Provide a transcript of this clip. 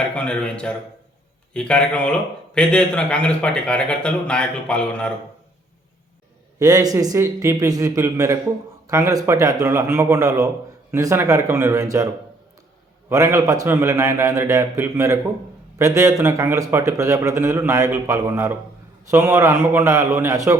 కార్యక్రమం నిర్వహించారు. ఈ కార్యక్రమంలో పెద్ద ఎత్తున కాంగ్రెస్ పార్టీ కార్యకర్తలు, నాయకులు పాల్గొన్నారు. ఏఐసిసి, టీపీసీసీ పిలుపు మేరకు కాంగ్రెస్ పార్టీ ఆధ్వర్యంలో హన్మకొండలో నిరసన కార్యక్రమం నిర్వహించారు. వరంగల్ పశ్చిమ ఎమ్మెల్యే నాయిని రాజేందర్ రెడ్డి పిలుపు మేరకు పెద్ద ఎత్తున కాంగ్రెస్ పార్టీ ప్రజాప్రతినిధులు, నాయకులు పాల్గొన్నారు. సోమవారం హన్మకొండలోని అశోక్